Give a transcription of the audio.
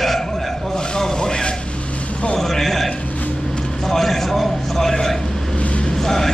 3、2、3、3、3、3、3、3、3。